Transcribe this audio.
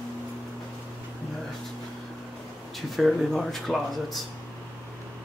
Two fairly large closets.